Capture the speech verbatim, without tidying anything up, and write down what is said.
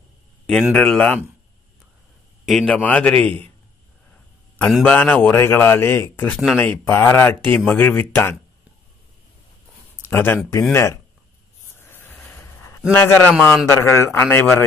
என்றெல்லாம் இந்த மாதிரி அன்பான உரைகளாலே கிருஷ்ணனை பாராட்டி மகிழ்வித்தான். அதன் பின்னர் நகரமாந்தர்கள் அனைவரை.